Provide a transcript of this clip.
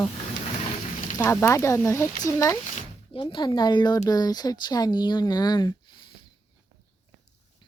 다 마련을 했지만 연탄난로를 설치한 이유는